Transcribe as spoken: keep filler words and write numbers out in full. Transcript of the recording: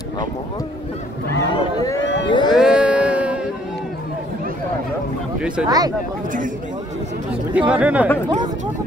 केही छैन।